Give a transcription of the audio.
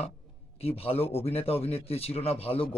কি ভালো অভিনেতা অভিনেত্রী ছিল না, ভালো।